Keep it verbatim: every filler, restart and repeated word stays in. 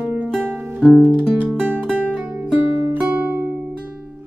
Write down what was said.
(no speech)